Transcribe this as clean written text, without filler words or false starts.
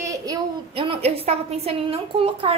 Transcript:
Eu estava pensando em não colocar